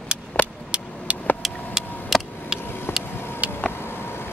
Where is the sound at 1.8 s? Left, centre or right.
Left.